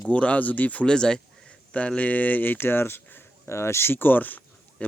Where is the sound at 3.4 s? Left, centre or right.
Left.